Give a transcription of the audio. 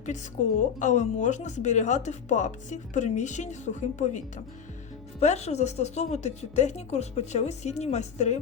Під скло, але можна зберігати в папці в приміщенні з сухим повітрям. Вперше застосовувати цю техніку розпочали східні майстри.